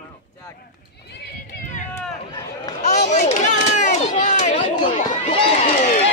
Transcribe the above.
Oh my God! Why?